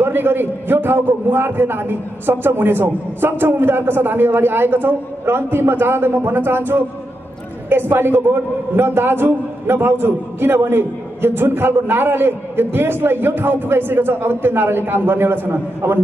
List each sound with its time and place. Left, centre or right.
0.0 s a man's voice: right